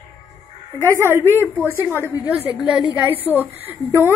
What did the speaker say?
Guys, I'll be posting all the videos regularly, guys, so don't.